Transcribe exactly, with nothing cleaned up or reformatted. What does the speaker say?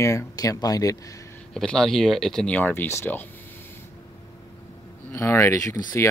Can't find it. If it's not here, it's in the R V still. All right, as you can see,